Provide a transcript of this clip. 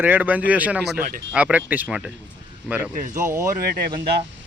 Red બાંધવી હશે એના માટે? આ પ્રેક્ટિસ માટે, બરાબર. जो ओवरवेट है बंदा।